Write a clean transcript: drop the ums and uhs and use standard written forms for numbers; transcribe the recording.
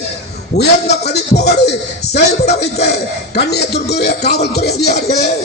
உயர்ந்த மதிப்போடு செயல்பட வைத்த கண்ணியத்திற்குரிய காவல்துறை அதிகாரிகளே.